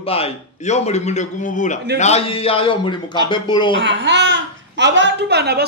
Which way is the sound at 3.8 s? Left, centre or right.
Right.